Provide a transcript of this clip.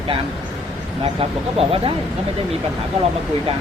กัน นะครับผมก็บอกว่าได้ก็ไม่ได้มีปัญหาก็ลองมาคุยกัน